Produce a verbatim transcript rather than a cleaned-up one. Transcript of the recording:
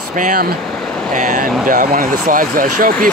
Spam. And uh, one of the slides that I show people.